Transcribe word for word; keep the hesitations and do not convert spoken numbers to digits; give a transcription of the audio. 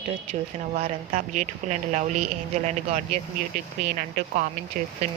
చూసిన వారంతా beautiful and lovely angel and gorgeous beauty queen అంటూ కామెంట్ చేస్తున్నారు.